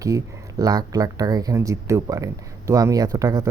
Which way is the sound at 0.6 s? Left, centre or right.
Centre.